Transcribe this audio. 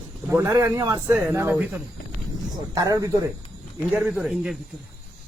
বর্ডারে আনিয়ে মারছে না? না, ভিতরে। তারের ভিতরে, ইন্ডিয়ার ভিতরে। ইন্ডিয়ার ভিতরে।